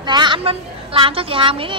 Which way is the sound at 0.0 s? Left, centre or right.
Centre.